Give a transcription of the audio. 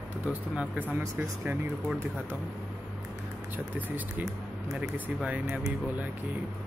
तो दोस्तों मैं आपके सामने इसकी स्कैनिंग रिपोर्ट दिखाता हूँ 36 ईस्ट की। मेरे किसी भाई ने अभी बोला है कि।